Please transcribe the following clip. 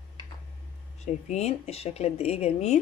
شايفين الشكل قد إيه جميل.